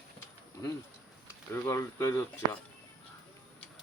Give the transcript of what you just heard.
এরকম তৈরি হচ্ছে।